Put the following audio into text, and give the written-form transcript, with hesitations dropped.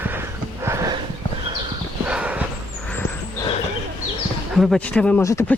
Вибачте, ви можете.